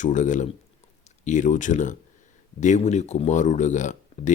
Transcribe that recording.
చూడగలం. ఈ రోజున దేవుని కుమారుడుగా.